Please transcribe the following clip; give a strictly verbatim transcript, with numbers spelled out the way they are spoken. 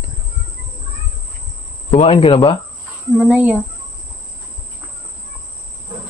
Kumain ka na ba? Manaya.